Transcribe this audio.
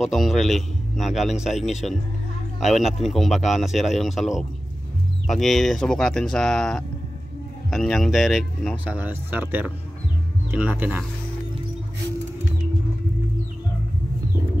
Itong relay na galing sa ignition. Ayaw natin kung baka nasira yung sa loob. Pag isubok natin sa kanyang direct, no, sa starter, tingnan natin ha.